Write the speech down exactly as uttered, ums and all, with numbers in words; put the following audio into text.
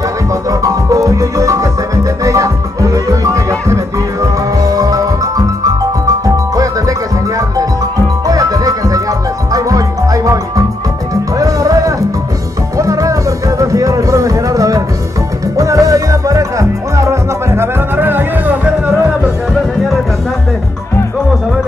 Ya le encontró. Uy, uy, uy, que se mete en ella. Uy, uy, uy, que ya se metió. Voy a tener que enseñarles. Voy a tener que enseñarles. Ahí voy, ahí voy. A ver, una rueda. Una rueda porque les va a enseñar el profe Gerardo. A ver. Una rueda y una pareja. Una rueda, una pareja. A ver, una rueda. Ayúdenos a hacer una rueda porque les va a enseñar el cantante cómo se baila.